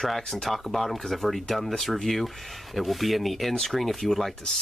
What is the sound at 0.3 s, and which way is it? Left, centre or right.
Speech, centre.